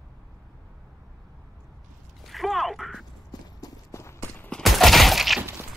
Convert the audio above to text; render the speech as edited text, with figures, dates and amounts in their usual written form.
Smoke!